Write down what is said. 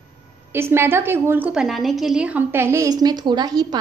इस मैदा के घोल को बनाने के लिए हम पहले इसमें थोड़ा ही